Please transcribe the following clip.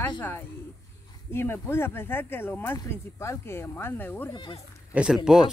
Casa y me puse a pensar que lo más principal que más me urge, pues, es el pozo.